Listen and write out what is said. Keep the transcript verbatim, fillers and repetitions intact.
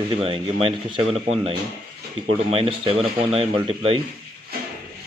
बनाएंगे minus के seven upon nine equal to minus seven upon nine multiply।